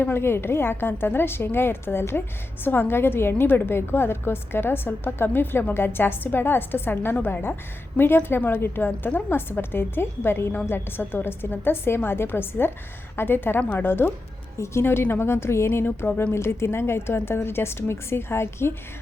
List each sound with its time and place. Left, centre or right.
0.0 s a woman's voice: left